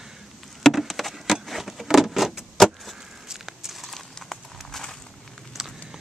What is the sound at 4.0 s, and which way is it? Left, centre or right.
Horse, centre.